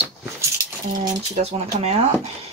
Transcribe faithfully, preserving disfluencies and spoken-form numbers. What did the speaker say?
And she does want to come out.